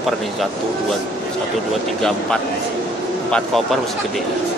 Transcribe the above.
Koper nih, 1, 2, 1, 2, 3, 4, 4 koper masih gede.